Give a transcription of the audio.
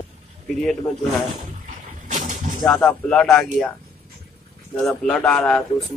Period में जो है ज़्यादा ब्लड आ गया, ज़्यादा ब्लड आ रहा है तो उसमें।